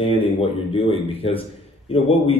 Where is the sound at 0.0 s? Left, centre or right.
Left.